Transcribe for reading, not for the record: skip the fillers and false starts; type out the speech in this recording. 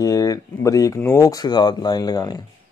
ये बारीक नोक के साथ लाइन लगानी है।